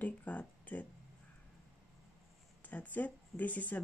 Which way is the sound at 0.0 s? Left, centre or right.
Left.